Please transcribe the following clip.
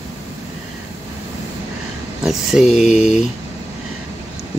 Let's see.